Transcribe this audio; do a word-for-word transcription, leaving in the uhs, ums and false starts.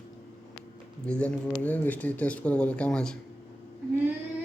বিরিয়ানি পরে মিষ্টি টেস্ট করে বলো কেমন আছে। হুম।